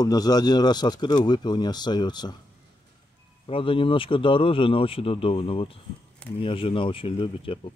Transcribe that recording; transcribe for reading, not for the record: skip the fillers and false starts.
За один раз открыл, выпил, не остается. Правда, немножко дороже, но очень удобно. Вот меня жена очень любит, я покупаю.